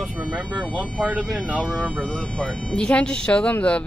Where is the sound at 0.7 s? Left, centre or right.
Right.